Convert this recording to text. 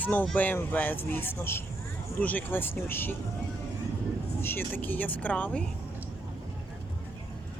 Знов BMW, звісно ж. Дуже класнющий. Ще такий яскравий.